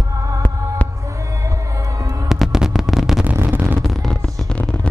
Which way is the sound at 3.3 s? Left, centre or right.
Right.